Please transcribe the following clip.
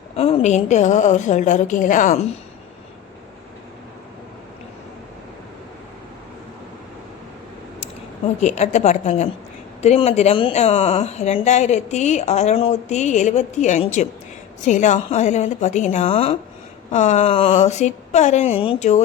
அப்படின்ட்டு அவர் சொல்கிறார். ஓகேங்களா? ஓகே, அடுத்த பாட்டு பாருங்க. திருமந்திரம் 2675. சரிங்களா? அதில் வந்து பார்த்தீங்கன்னா சிற்பரஞ்சோ.